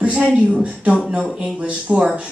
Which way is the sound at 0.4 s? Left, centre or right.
Centre.